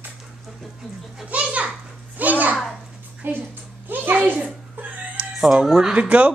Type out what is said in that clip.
Tasia! Tasia! Tasia! Tasia! Where did it go?